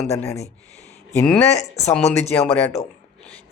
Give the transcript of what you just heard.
തന്നെയാണ്. എന്നെ സംബന്ധിച്ച് ഞാൻ പറയാം കേട്ടോ.